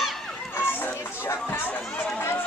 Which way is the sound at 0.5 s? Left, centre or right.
Left.